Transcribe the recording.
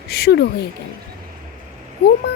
শুরু হয়ে গেল। ওমা!